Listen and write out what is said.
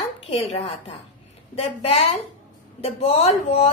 खेल रहा था। The ball was